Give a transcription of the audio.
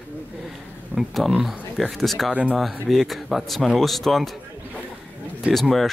Und dann Berchtesgadener Weg, Watzmann Ostwand. Diesmal.